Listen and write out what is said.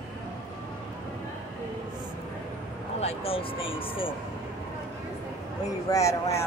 I like those things too. When you ride around.